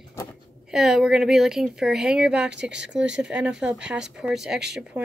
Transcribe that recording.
We're going to be looking for Hanger Box exclusive NFL Passports extra point.